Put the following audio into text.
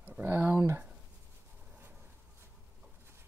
Around.